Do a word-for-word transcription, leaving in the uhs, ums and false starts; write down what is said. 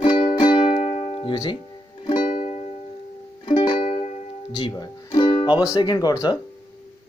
यो चाहिँ जी भयो। अब सेकेन्ड कर्ड छ।